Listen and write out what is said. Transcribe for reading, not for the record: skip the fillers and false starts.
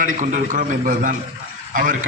கொண்டிருக்கிறோம் என்பதுதான். அவர்.